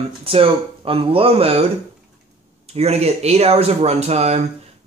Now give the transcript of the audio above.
So on low mode, you're going to get 8 hours of runtime.